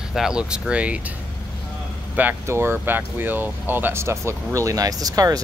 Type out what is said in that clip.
That looks great. Back door, back wheel, all that stuff look really nice. This car is